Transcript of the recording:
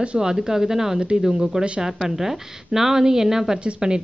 So அதுக்காக தான் நான் வந்துட்டு இது உங்கள் கூட ஷேர் பண்ணுறேன். நான் வந்து என்ன பர்ச்சேஸ் பண்ணியிருக்கேன்.